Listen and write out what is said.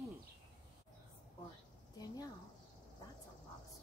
Or, Danielle, that's a lost.